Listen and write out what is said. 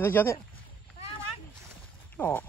ទៅយកទៀតអូ។